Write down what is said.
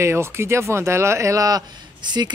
É, Orquídea Vanda, ela se